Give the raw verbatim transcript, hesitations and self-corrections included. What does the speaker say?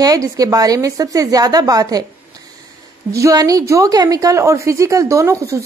है जिसके बारे में सबसे ज्यादा बात है, यानी जो केमिकल और फिजिकल दोनों।